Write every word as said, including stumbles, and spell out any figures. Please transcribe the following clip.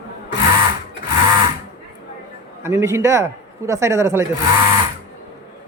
আমি মেশিনটা পুরো চার হাজারে চালাইতেছি।